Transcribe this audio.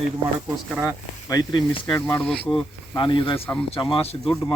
ಇದು ಮಾಡೋಕ್ಕೋಸ್ಕರ ರೈತರಿಗೆ ಮಿಸ್ಗೈಡ್ ಮಾಡಬೇಕು, ನಾನು ಇದು ಚಮಾಸಿ ದುಡ್ಡು.